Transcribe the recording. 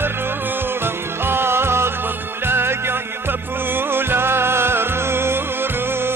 ڕووڵم ئاخ پەپوولە گیان پەپوولە.